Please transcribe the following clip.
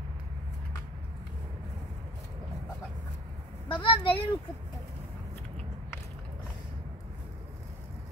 Baba benim kutlu.